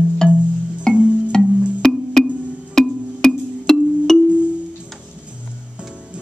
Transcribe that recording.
(no speech)